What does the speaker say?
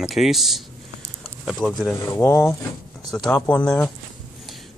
The case, I plugged it into the wall. It's the top one there.